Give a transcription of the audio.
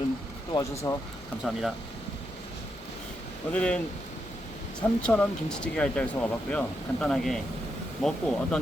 또 와주셔서 감사합니다. 오늘은 3,000원 김치찌개가 있다 해서 와봤고요. 간단하게 먹고 어떤